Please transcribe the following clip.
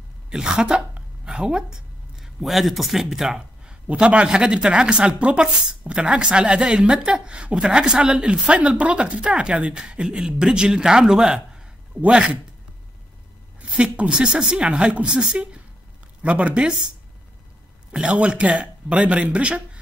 الخطأ اهوت، وادي التصليح بتاعه. وطبعا الحاجات دي بتنعكس على ال properties وبتنعكس على أداء المادة وبتنعكس على ال final product بتاعك. يعني ال bridge اللي انت عامله بقى واخد thick consistency، يعني high consistency rubber base الأول ك primary impression.